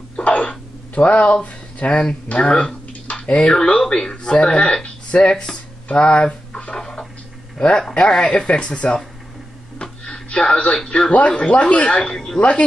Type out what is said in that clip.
12, 10, 9, 8, You're moving. What the 7, heck? 6, 5. Alright, it fixed itself. Yeah, I was like, you're moving. Lucky.